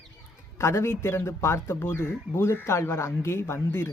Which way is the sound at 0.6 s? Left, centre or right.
Left.